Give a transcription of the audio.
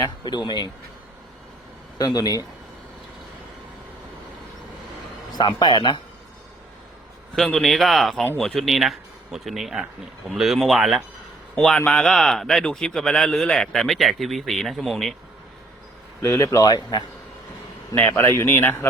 นะไปดูมาเอง เครื่องตัวนี้38นะ เครื่องตัวนี้ก็ของหัวชุดนี้นะ หัวชุดนี้อ่ะนี่ผมรื้อเมื่อวานแล้ว เมื่อวานมาก็ได้ดูคลิปกันไปแล้วรื้อแหลกแต่ไม่แจกทีวีสีนะชั่วโมงนี้รื้อเรียบร้อยนะแหนบอะไรอยู่นี่นะ